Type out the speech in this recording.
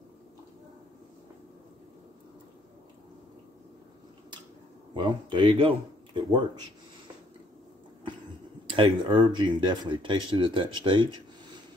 Well, there you go. It works. Adding the herbs, you can definitely taste it at that stage.